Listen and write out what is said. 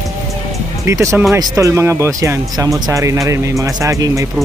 Dito sa mga stall mga boss yan, samot-sari na rin, may mga saging, may prutas.